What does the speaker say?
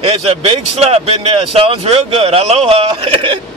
It's a big slap in there. Sounds real good. Aloha.